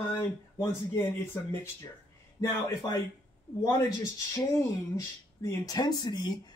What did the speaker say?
Once again, it's a mixture. Now, if I want to just change the intensity,